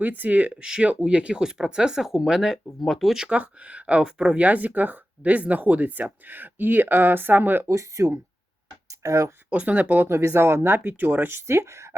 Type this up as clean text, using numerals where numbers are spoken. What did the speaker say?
Спиці ще у якихось процесах у мене в моточках, в пров'язиках десь знаходиться. І саме ось цю основне полотно в'язала на п'ятерочці.